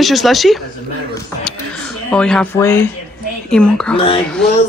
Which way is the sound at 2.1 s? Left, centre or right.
Centre.